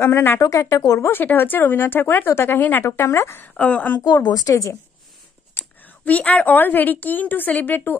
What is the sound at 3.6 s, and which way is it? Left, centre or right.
Speech, left.